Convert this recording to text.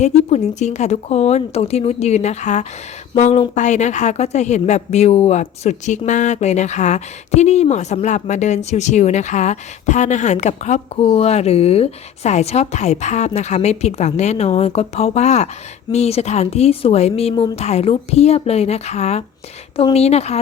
ศญี่ปุ่นจริงๆค่ะทุกคนตรงที่นุชยืนนะคะ มองลงไปนะคะก็จะเห็นแบบวิวแบบสุดชิคมากเลยนะคะ ที่นี่เหมาะสำหรับมาเดินชิลๆนะคะ ทานอาหารกับครอบครัวหรือสายชอบถ่ายภาพนะคะ ไม่ผิดหวังแน่นอนก็เพราะว่ามีสถานที่สวยมีมุมถ่ายรูปเพียบเลยนะคะ ตรงนี้นะคะ